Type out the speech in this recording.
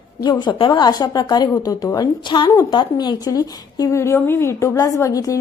घेऊ शकता. बघा, अशा प्रकारे होतो तो आणि छान होतात. मी ॲक्च्युली ही व्हिडिओ मी यूट्यूबलाच बघितलेली.